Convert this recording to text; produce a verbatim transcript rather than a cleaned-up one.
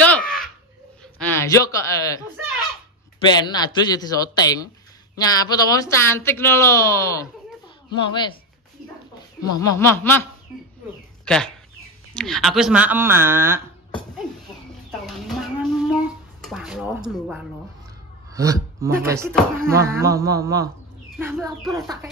Yo. Ah, yo kok eh. Ben adus ya disoting. Nyapa to wis cantik lho lho. Moh wis. Moh moh moh moh. Gah. Aku wis maem, Mak. Tawani mangan moh. Waloh lho waloh. Huh, moh wis. Moh moh moh moh. Nah, apa tak.